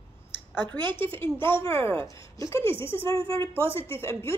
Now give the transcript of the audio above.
A creative endeavor. Look at this. This is very, very positive and beautiful.